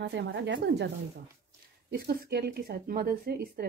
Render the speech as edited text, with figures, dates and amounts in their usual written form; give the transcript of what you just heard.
से हमारा गैप ज़्यादा होगा। इसको स्केल की मदद से इस तरह।